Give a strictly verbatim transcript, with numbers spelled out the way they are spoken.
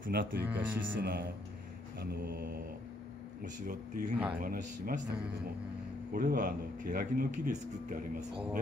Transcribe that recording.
なというか質素なあのお城っていうふうにお話ししましたけども、これはあの欅の木で作ってありますので。